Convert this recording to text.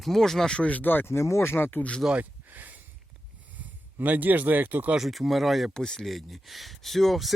Можна щось ждати, не можна тут ждати. Надежда, як то кажуть, вмирає последній. Все.